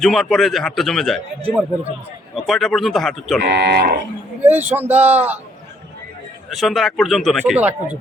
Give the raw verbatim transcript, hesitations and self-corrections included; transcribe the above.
জুমার পরে যে হাটটা জমে যায়? জুমার পরে চলে। কয়টা পর্যন্ত হাট চলে? এই সন্ধ্যা। সন্ধ্যার আগ পর্যন্ত নাকি? সন্ধ্যার আগ পর্যন্ত।